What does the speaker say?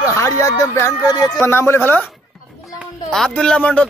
হাড়ি একদম ব্যান করে দিয়েছে। তোমার নাম বলে ফেলো। আব্দুল্লাহ মন্ডল।